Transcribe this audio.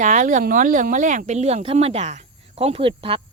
เรื่องหนอนเรื่องแมลงเป็นเรื่องธรรมดาของพืชผัก